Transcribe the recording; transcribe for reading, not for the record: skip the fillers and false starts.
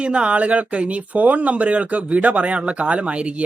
ചെയ്യുന്ന ആളുകൾക്ക് ഇനി ഫോൺ നമ്പറുകൾക്ക് വിട പറയാനുള്ള കാലമായിരിക്കുക.